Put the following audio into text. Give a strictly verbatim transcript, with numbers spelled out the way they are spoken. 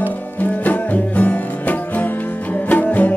(no speech)